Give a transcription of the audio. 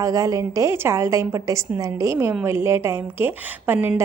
ఆగాలంటే చాలా టైం పట్టేస్తుందండి. మేము వెళ్ళే టైంకి 12.